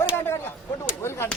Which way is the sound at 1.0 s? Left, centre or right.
Left.